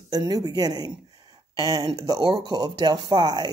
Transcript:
A new beginning. And the Oracle of Delphi.